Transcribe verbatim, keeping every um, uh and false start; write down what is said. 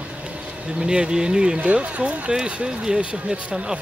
De meneer die hier nu in beeld komt, deze, die heeft zich net staan af.